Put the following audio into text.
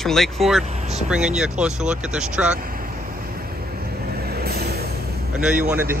From Lake Ford, just bringing you a closer look at this truck. I know you wanted to